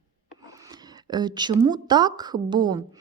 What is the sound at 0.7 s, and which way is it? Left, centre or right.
Speech, centre.